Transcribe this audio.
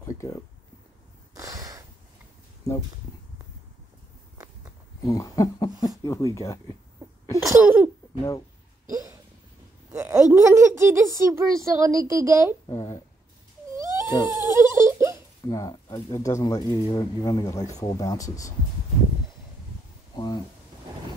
Okay. Nope. Here we go. Nope. I'm gonna do the supersonic again. Alright. Go. No, it doesn't let you. You've only got like 4 bounces. 1.